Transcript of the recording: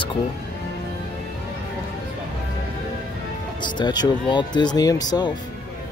Cool. Statue of Walt Disney himself.